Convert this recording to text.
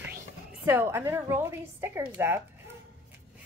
So I'm going to roll these stickers up.